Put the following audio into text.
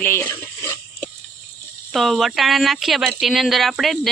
લઈએ. તો વટાણા નાખ્યા બાદ તેની અંદર આપણે